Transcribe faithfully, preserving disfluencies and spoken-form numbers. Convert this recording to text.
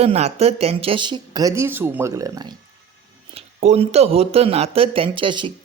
नातं त्यांच्याशी कधीच उमगलं नाही. कोणतं होतं नातं त्यांच्याशी.